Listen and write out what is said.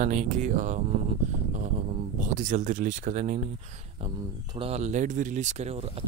नहीं कि बहुत ही जल्दी रिलीज कर दे, नहीं नहीं, थोड़ा लेट भी रिलीज करे और।